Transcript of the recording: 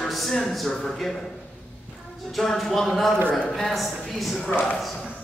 Your sins are forgiven. So turn to one another and pass the peace of Christ.